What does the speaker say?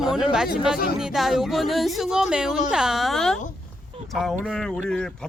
오늘 마지막입니다. 요거는 숭어 매운탕. 자, 오늘 우리.